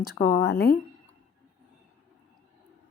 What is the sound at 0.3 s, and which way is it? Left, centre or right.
Speech, left.